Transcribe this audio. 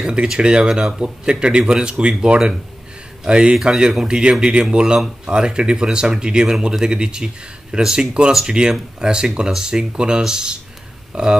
এখান থেকে ছেড়ে যাবে না, প্রত্যেকটা ডিফারেন্স খুব ইম্পর্টেন্ট। এইখানে যেরকম টিডিএম টিডিএম বললাম, আর একটা ডিফারেন্স আমি টিডিএম এর মধ্যে থেকে দিচ্ছি, সেটা সিঙ্ক্রোনাস টিডিএম আর অ্যাসিঙ্ক্রোনাস। সিঙ্ক্রোনাস।